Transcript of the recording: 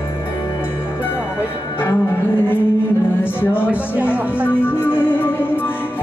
后悔若相思。